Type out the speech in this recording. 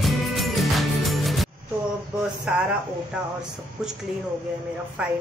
तो अब सारा ओटा और सब कुछ क्लीन हो गया है मेरा।